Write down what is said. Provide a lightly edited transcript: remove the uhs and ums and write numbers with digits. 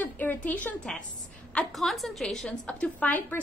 Irritation tests at concentrations up to 5%